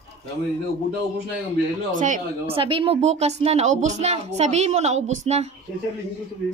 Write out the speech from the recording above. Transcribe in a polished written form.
Sabi, ubos na yung biyelo. Sabihin mo bukas na, naubos na. Sabihin mo naubos na. Sa linggo sabihin.